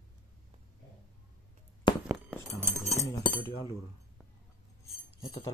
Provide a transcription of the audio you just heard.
Sedangkan kalau ini yang sudah dialur. Ini total.